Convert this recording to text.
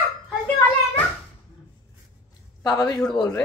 हल्दी वाले है ना? पापा भी झूठ बोल रहे।